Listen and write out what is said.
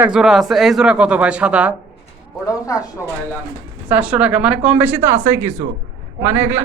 এক জোড়া আছে, এই জোড়া কত ভাই সাদা? ওটাও 400 ভাই। 400 টাকা, মানে কম বেশি তো আছেই কিছু, মানে এগুলা।